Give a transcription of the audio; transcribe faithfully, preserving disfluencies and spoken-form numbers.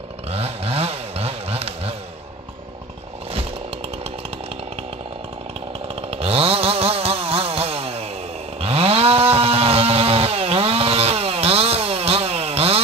(no speech)